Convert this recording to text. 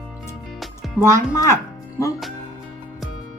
หวานมาก